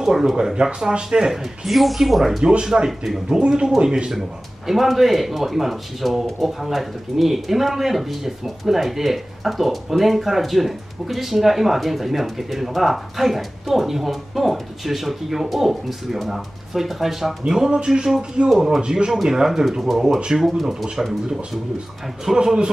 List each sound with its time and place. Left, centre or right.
0.0 s speech: centre
1.3 s speech: centre
2.6 s speech: centre
17.5 s speech: centre
18.5 s speech: centre
18.8 s speech: right
19.2 s speech: centre